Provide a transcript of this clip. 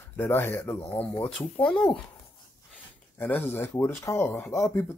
That I had the Lawnmower 2.0. And that's exactly what it's called. A lot of people